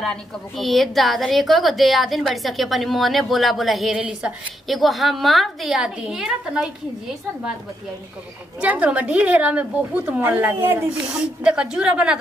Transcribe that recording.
रानी कबो कबो। ये दादा रे, एको एगो दियादिन बड़ी सखी अपनी मने बोला बोला हेरे ली सा, एगो हमार दियादिन। हेरा त नहीं खींची, ऐसन बात बतियाई कबो कबो। जानत रहो, ढील हेरा में बहुत मन लागे। दीदी, हम देखो जूरा बना।